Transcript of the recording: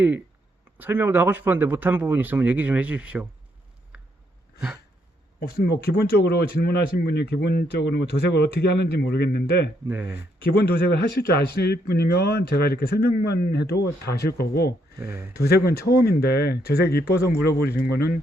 설명도 하고 싶었는데 못한 부분 있으면 얘기 좀 해주십시오. 없으면 뭐 기본적으로 질문하신 분이 기본적으로 뭐 도색을 어떻게 하는지 모르겠는데, 네. 기본 도색을 하실 줄 아실 분이면 제가 이렇게 설명만 해도 다 아실 거고, 네. 도색은 처음인데 도색 이뻐서 물어보신 거는.